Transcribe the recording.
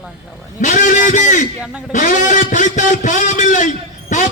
மனுநீதி பகவானை பழித்தால் பாவம் இல்லை.